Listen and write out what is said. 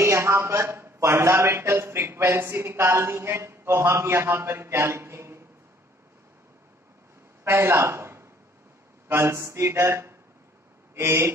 यहाँ पर fundamental frequency निकालनी है, तो हम यहाँ पर क्या लिखेंगे? पहला point, consider a.